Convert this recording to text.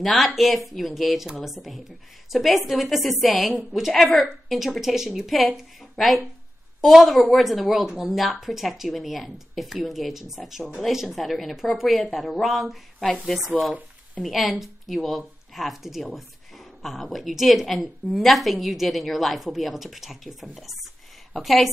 Not if you engage in illicit behavior. So basically what this is saying, whichever interpretation you pick, right, all the rewards in the world will not protect you in the end if you engage in sexual relations that are inappropriate, that are wrong, right? This will, in the end, you will have to deal with what you did, and nothing you did in your life will be able to protect you from this. Okay?